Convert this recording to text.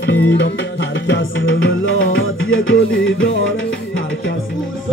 میرم. هر کس ولات یه گلی داره، هر کس.